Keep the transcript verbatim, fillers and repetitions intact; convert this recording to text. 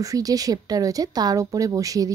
যে শেপটা রয়েছে তার উপরে বসিয়ে দিচ্ছি।